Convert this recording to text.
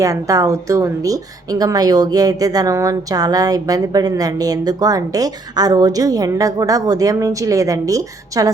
అంతా అవుతూ ఉంది. ఇంకా మా యోగి అయితే తను చాలా ఇబ్బంది పడిందండి. ఎందుకు అంటే ఆ రోజు ఎండ కూడా ఉదయం నుంచి లేదండి, చాలా.